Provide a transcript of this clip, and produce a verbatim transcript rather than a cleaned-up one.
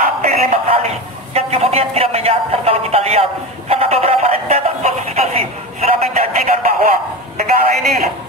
Hampir lima kali yang kemudian tidak menyatakan kalau kita lihat, karena beberapa rentetan konstitusi sudah menjanjikan bahwa negara ini.